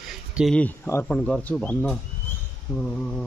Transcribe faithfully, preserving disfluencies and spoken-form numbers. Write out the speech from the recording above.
केही अर्पण गर्छु भन्न।